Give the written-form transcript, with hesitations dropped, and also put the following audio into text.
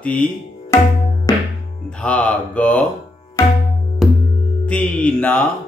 তি ধা গ তি না।